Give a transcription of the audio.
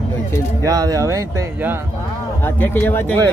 Ya de a 20, ya. Aquí hay que llevarte.